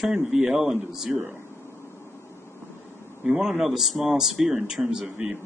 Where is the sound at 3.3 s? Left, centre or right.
Centre.